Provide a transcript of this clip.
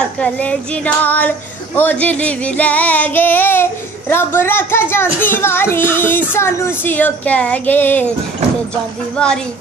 کلیجی نال اوجھلی وی لے گئے۔ رب راکھا جاندی واری سانوں سی اوہ کہہ گئے، تے جاندی واری۔